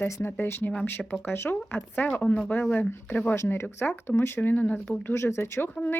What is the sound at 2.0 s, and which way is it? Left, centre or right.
Speech, left.